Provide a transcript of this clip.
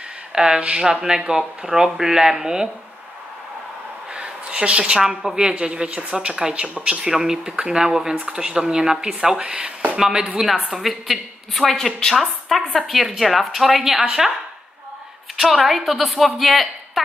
Żadnego problemu. Coś jeszcze chciałam powiedzieć, wiecie co? Czekajcie, bo przed chwilą mi pyknęło, więc ktoś do mnie napisał. Mamy 12. Słuchajcie, czas tak zapierdziela. Wczoraj, nie Asia? Wczoraj to dosłownie tak.